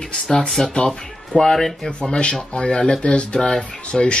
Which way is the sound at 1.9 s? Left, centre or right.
Left.